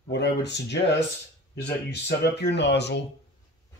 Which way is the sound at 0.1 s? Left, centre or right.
Left.